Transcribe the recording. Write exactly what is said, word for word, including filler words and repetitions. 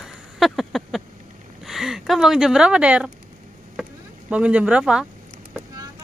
Kamu bangun jam berapa, Der? Bangun jam berapa?